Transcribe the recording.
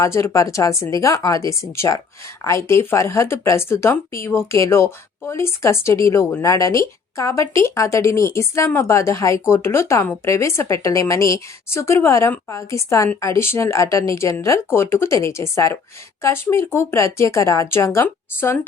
హాజరుపరచాల్సిందిగా ఆదేశించారు. అయితే ఫర్హద్ ప్రస్తుతం పీఓకేలో పోలీస్ కస్టడీలో ఉన్నాడని, కాబట్టి అతడిని ఇస్లామాబాద్ హైకోర్టులో తాము ప్రవేశపెట్టలేమని శుక్రవారం పాకిస్తాన్ additional attorney general కోర్టుకు తెలియజేశారు. కశ్మీర్కు ప్రత్యేక రాజ్యాంగం, సొంత